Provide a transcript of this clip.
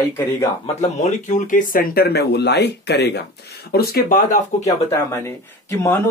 करेगा, मतलब मॉलिक्यूल के सेंटर में वो लाई करेगा। और उसके बाद आपको क्या बताया मैंने कि मानो।